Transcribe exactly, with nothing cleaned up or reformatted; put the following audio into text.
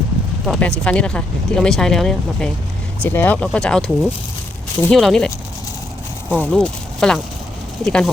ก็เอาแปรงสีฟันนี่แหละค่ะที่เราไม่ใช้แล้วเนี่ยมาแปรงเสร็จแล้วเราก็จะเอาถุง ถุงหิ้วเรานี่แหละ ห่อลูกฝรั่ง วิธีการห่อ